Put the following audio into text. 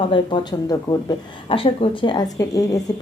সবাই পছন্দ করবে। আশা করছি আজকের এই রেসিপি।